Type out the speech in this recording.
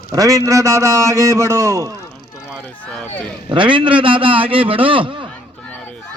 रवींद्र दादा आगे बढ़ो. हम तुम्हारे साथ हैं. रवींद्र दादा आगे बढ़ो. हम तुम्हारे.